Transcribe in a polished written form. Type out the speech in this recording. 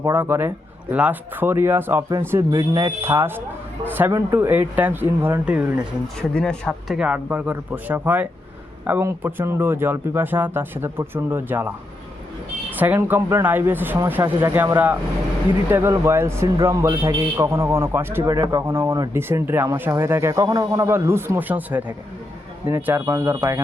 পড়া করে। Last 4 years offensive midnight thirst, 7 to 8 times involuntary urination. সেদিনে 7 থেকে 8 বার করে প্রস্রাব হয় এবং প্রচণ্ড জল পিপাসা, তার সাথে প্রচণ্ড জ্বালা। সেকেন্ড কমপ্লেন আইবিএসের সমস্যা আছে, যাকে আমরা irritable bowel syndrome বলে থাকি। কখনো কখনো কনস্টিপেটেড, কখনো কখনো ডিসেন্ট্রি আমাশা হয়ে থাকে, কখনো কখনো আবার লুজ মোশনস হয়ে থাকে। দিনে 4-5 বার পায়খানা।